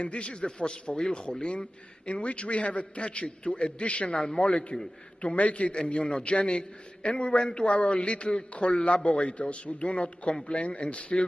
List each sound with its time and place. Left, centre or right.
0.0 s speech: left
4.2 s speech: left
5.2 s a man's voice: left
5.9 s a man's voice: left